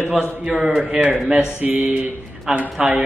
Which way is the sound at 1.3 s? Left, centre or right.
Right.